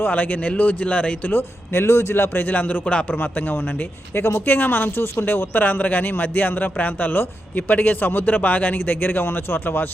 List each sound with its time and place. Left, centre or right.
0.0 s speech: left
1.3 s speech: left
2.8 s speech: left
3.1 s speech: left